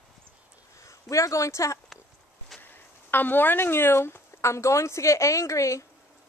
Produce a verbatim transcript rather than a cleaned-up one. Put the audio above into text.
We are going to... I'm warning you. I'm going to get angry.